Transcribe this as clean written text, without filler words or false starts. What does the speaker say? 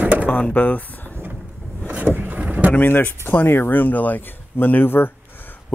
On both. But I mean, there's plenty of room to like maneuver.